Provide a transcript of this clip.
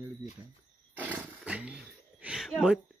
But